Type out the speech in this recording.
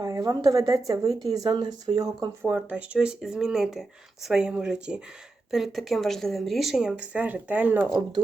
Вам доведеться вийти із зони свого комфорту, щось змінити в своєму житті. Перед таким важливим рішенням все ретельно обдумайте.